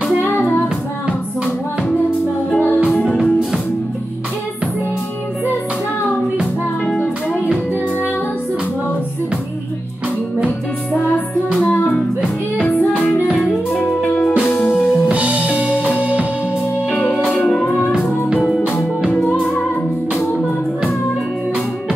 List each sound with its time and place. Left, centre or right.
1.0 s music: centre
3.2 s music: centre
12.6 s music: left
14.7 s music: centre
15.0 s music: right
16.9 s music: left